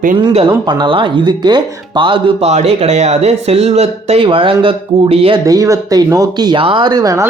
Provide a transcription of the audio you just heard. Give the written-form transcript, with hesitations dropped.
பெண்களும் பண்ணலாம். இதுக்கு பாகுபாடே கிடையாது. செல்வத்தை வழங்கக்கூடிய தெய்வத்தை நோக்கி யாரு வேணாலும்.